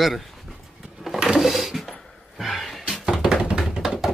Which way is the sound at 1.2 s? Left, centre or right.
Centre.